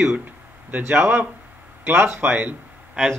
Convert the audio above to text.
The Java class file as